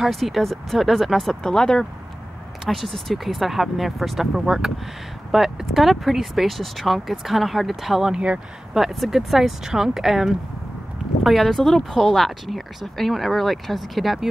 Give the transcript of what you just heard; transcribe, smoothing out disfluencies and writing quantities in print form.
Car seat does it so it doesn't mess up the leather. That's just a suitcase that I have in there for stuff for work. But it's got a pretty spacious trunk. It's kind of hard to tell on here, but it's a good sized trunk. And oh yeah, there's a little pull latch in here. So if anyone ever like tries to kidnap you,